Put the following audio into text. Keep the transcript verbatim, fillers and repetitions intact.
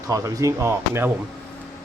ถอด switching ออกนะครับผม